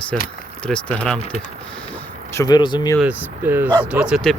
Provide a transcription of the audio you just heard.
300 грам тих. Щоб ви розуміли, з 20.